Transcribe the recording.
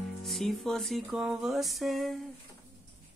Se fosse com você.